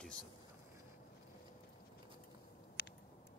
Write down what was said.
있었다.